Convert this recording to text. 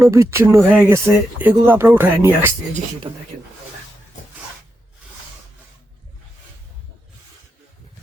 বিচ্ছিন্ন হয়ে গেছে, এগুলো আমরা উঠায় নিয়ে আসছি। এই যে সেটা দেখেন।